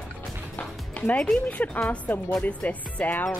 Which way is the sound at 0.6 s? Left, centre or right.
Left.